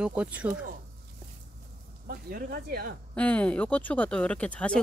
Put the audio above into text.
요 고추. 막 여러 가지야. 예, 요 고추가 또 이렇게 자식.